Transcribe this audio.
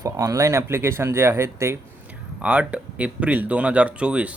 Online application जे आहे ते 8 एप्रिल 2024.